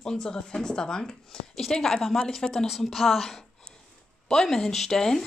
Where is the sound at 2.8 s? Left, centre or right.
Centre.